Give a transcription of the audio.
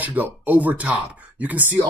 Should go over top. You can see